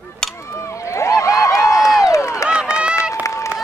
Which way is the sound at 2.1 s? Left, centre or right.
Left.